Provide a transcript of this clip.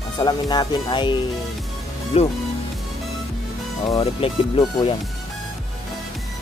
Ang salamin natin ay blue o reflective blue po yan.